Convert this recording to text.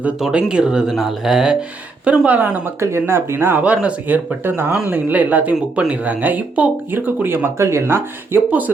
தொடங்கிறதுனால பெரும்பாலான மக்கள் என்ன அப்படின்னா அவேர்னஸ் ஏற்பட்டு அந்த ஆன்லைனில் எல்லாத்தையும் புக் பண்ணிடுறாங்க. இப்போது இருக்கக்கூடிய மக்கள் எல்லாம் எப்போ